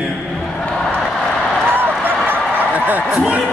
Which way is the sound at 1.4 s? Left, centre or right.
Centre.